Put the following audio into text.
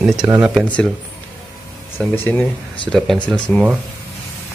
Ini celana pensil. Sampai sini sudah pensil semua.